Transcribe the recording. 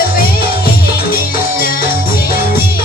ಏನಿಲ್ಲ.